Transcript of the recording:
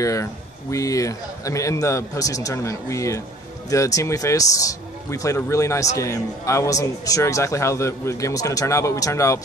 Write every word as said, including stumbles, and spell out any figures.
We, I mean, in the postseason tournament, we, the team we faced, we played a really nice game. I wasn't sure exactly how the game was gonna turn out, but we turned out.